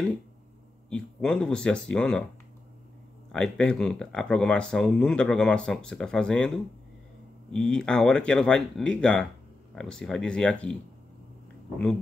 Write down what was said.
E quando você aciona, ó, aí pergunta a programação, o número da programação que você está fazendo e a hora que ela vai ligar. Aí você vai dizer aqui no